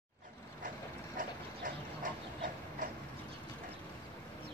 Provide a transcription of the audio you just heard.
(no speech)